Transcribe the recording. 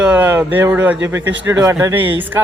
దేవుడు అని చెప్పి కృష్ణుడు అంటని ఇస్కాన్.